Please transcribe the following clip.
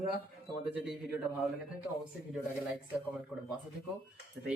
তোমাদের যদি এই ভিডিওটা ভালো লেগে থাকে, অবশ্যই ভিডিওটাকে like, share, comment করে পাশে থেকো, যাতে।